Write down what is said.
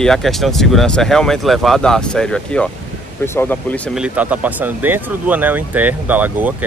E a questão de segurança é realmente levada a sério aqui, ó. O pessoal da Polícia Militar tá passando dentro do anel interno da lagoa, que